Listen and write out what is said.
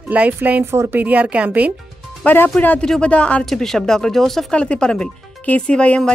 Life line for Periyar campaign Varapuzha അതിരൂപത arch bishop doctor Joseph Kalathiparambil KCYM.